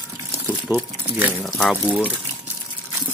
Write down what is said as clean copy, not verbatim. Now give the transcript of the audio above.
Tutup biar nggak kabur.